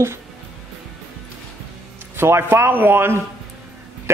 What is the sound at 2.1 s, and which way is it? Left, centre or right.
A man's voice, right.